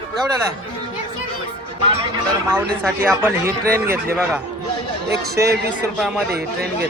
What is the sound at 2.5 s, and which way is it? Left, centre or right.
Speech, centre.